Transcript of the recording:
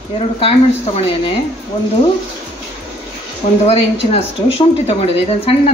2 ಕಾಯಿಮೆಣಸು ತೊಗೊಂಡಿದ್ದೇನೆ, 1.5 ಇಂಚಿನಷ್ಟು ಶುಂಠಿ ತೊಗೊಂಡಿದ್ದೆ. ಇದನ್ನು ಸಣ್ಣ.